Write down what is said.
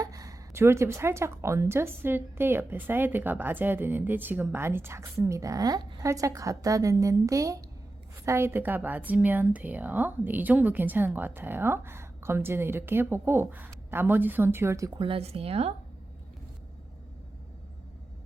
Dual tip을 살짝 얹었을 때 옆에 사이드가 맞아야 되는데 지금 많이 작습니다. 살짝 갖다 댔는데 사이드가 맞으면 돼요. 네, 이 정도 괜찮은 것 같아요. 검지는 이렇게 해보고 나머지 손 dual tip 골라주세요.